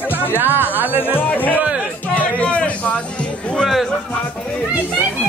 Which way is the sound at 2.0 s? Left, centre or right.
Left.